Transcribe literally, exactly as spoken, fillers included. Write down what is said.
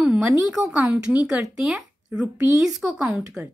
Money को count नहीं करते हैं, रुपीज को काउंट करते।